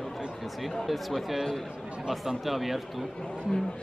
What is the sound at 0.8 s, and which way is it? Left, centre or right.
Speech, centre.